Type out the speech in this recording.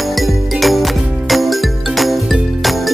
(no speech)